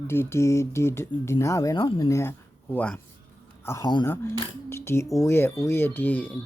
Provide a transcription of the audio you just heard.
ဒီနားပဲနော်နည်းနည်းဟိုဟာအဟောင်းနော်ဒီအိုးရဲ့ဒီ။